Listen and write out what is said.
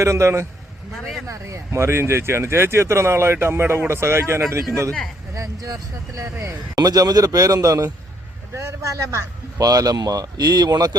പേരെന്താണ്? മറിയം ചേച്ചിയാണ്. ചേച്ചി എത്ര നാളായിട്ട് അമ്മയുടെ കൂടെ സഹായിക്കാനായിട്ട് നിൽക്കുന്നത്? ഒരു 5 വർഷത്തിലേറെയായി. അമ്മച്ചിയുടെ പേരെന്താണ്? പാലമ്മ. ഈ ഉണക്ക